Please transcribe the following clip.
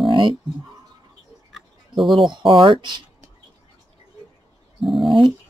All right. The little heart. All right.